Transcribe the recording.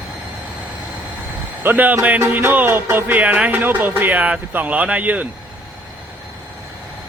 รถเดิมเป็นฮีโน่โปรเฟียนะฮีโน่โปรเฟีย 12 ล้อหน้ายื่น